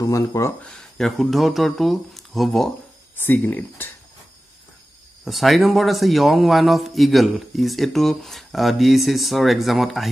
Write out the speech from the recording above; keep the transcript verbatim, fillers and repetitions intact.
অনুমান কৰক। ইয়াৰ শুদ্ধ উত্তৰটো হ'ব চিগনেট। চাৰি নম্বৰত আছে Young one of eagle is. এইটো ডি এইচ এছৰ এক্সামত আহি।